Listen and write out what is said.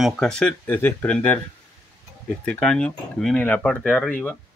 Tenemos que hacer es desprender este caño que viene en la parte de arriba.